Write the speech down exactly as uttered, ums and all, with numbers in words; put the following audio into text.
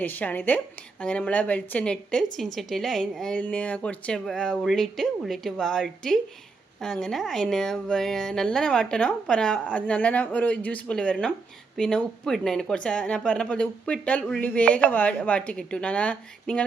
ഡിഷാണിത്. അങ്ങനെ നമ്മൾ വെളിച്ചെണ്ണ ഇട്ട് ചീനച്ചട്ടിയിൽ അതിന് കുറച്ച് ഉള്ളിയിട്ട് ഉള്ളിയിട്ട് വാട്ടി അങ്ങനെ അതിന് നല്ലോണം വാട്ടണം. പറ അത് നല്ലോണം ഒരു ജ്യൂസ് പോലെ വരണം. പിന്നെ ഉപ്പ് ഇടണം അതിന് കുറച്ച്. ഞാൻ പറഞ്ഞ പോലെ ഉപ്പിട്ടാൽ ഉള്ളി വേഗം വാ വാട്ടി കിട്ടും. ഞാൻ നിങ്ങൾ.